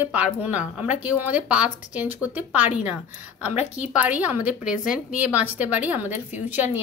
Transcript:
পারবো না। আমরা কেউ আমাদের পাস্ট চেঞ্জ করতে পারি না। আমরা কি পারি? আমাদের প্রেজেন্ট নিয়ে বাঁচতে পারি, আমাদের ফিউচার নিয়ে।